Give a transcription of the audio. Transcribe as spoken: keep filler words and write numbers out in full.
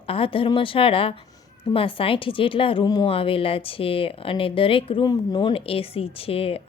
આ ધર્મશાળા માં સાઈઠ જેટલા રૂમો આવેલા છે અને દરેક room non AC છે.